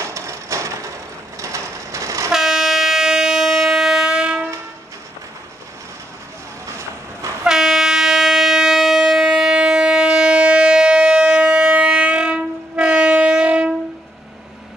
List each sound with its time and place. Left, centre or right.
0.0 s wood: right
1.4 s train: right
2.3 s train: centre
6.6 s vehicle: right
7.4 s a sound: centre